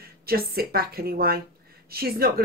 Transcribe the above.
Just sit back anyway. She's not going